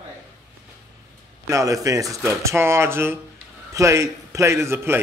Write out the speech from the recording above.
All that fancy stuff. Charger, plate is a plate.